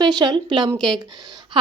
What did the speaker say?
Special plum cake.